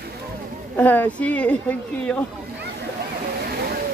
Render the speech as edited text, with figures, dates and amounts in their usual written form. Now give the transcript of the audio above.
Sì, anch'io.